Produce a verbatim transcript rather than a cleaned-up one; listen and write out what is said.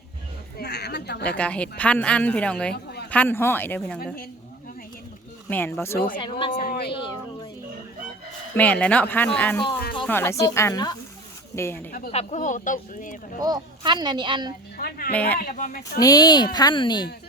แล้วก็เห็ดพันอันพี่น้องเลยพันห้อยเด้อพี่น้องเด้อ แม่นบ่สู้ ใส่ประมาณสามนี่ แม่นแล้วเนาะพันอันห่อละสิบอัน เด้เด้ ผับคือโหตบนี่ โอ้พันอันนี้อัน แม่นี่พันนี่